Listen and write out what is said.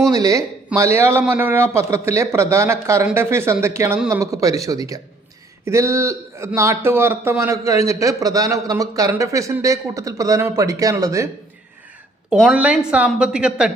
3-ലെ മലയാള മനോരമ പത്രത്തിലെ പ്രധാന current affairs എന്തൊക്കെയാണെന്ന് നമുക്ക് പരിശോധിക്കാം. ഇതിൽ നാട്ടുവർത്തമാനമൊക്കെ കഴിഞ്ഞിട്ട് പ്രധാന നമുക്ക് കറണ്ട് അഫയേഴ്സിന്റെ കൂട്ടത്തിൽ പ്രധാനമായി പഠിക്കാനുള്ളത് ഓൺലൈൻ സാമ്പത്തിക.